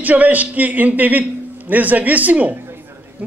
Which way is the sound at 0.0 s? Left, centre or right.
Right.